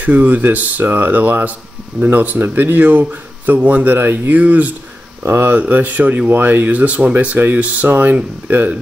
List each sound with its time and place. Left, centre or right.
0.0 s speech: right
5.2 s speech: right
5.5 s speech: right